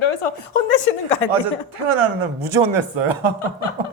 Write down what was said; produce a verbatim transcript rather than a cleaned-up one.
이러면서 혼내시는 거 아니에요? 아, 저 태어나는 날 무지 혼냈어요.